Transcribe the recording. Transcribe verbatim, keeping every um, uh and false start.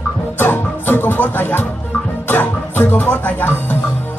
Se comporta ya. Se comporta ya.